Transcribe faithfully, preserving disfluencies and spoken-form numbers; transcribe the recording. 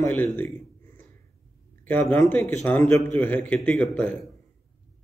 Mileage देगी? क्या आप जानते हैं किसान जब जो है खेती करता है।